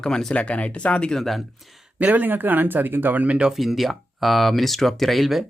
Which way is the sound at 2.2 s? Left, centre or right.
Right.